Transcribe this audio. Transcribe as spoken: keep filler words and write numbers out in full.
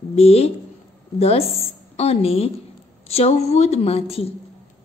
બે, દસ અને ચૌદમાંથી.